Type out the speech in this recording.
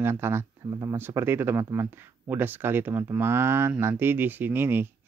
Dengan tanah teman-teman. Seperti itu teman-teman. Mudah sekali teman-teman. Nanti di sini nih.